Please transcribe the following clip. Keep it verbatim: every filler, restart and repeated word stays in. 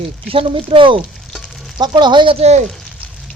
কিষাণু মিত্র, পাকোড়া হয়ে গেছে।